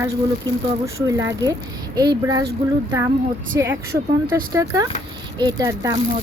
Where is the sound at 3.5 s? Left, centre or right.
Centre.